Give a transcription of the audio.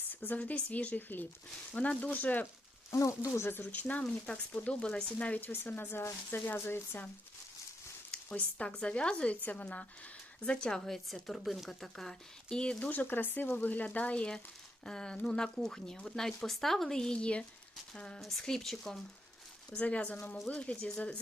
Завжди свіжий хліб. Вона дуже, ну, дуже зручна, мені так сподобалась. І навіть ось вона зав'язується, ось так зав'язується вона, затягується торбинка така. І дуже красиво виглядає, ну, на кухні. От навіть поставили її з хлібчиком в зав'язаному вигляді.